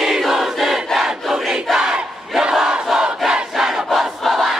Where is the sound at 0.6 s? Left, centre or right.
Centre.